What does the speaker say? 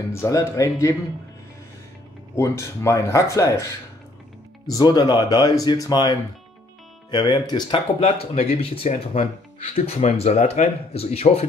Salat reingeben und mein Hackfleisch. So, da ist jetzt mein erwärmtes Tacoblatt und da gebe ich jetzt hier einfach mal ein Stück von meinem Salat rein. Also ich hoffe,